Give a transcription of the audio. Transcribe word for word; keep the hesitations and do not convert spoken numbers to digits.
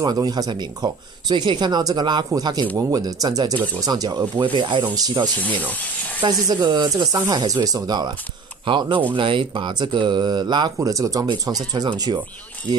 完东西它才免控，所以可以看到这个拉库它可以稳稳的站在这个左上角，而不会被埃隆吸到前面哦。但是这个这个伤害还是会受到啦。好，那我们来把这个拉库的这个装备穿上穿上去哦，也。